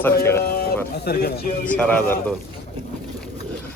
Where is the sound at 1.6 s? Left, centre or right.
Centre.